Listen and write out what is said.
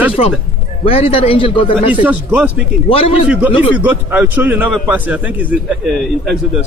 From? Where did that angel got that message? It's just God speaking. Whatever. If you go, I'll show you another passage. I think it's in Exodus.